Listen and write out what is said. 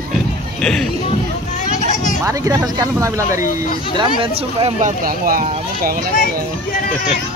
Mari kita saksikan penampilan dari drum band Super M Batang. Wah, muka menang.